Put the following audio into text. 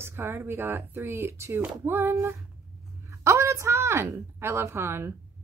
This card, we got 3, 2, 1. Oh, and it's Han! I love Han.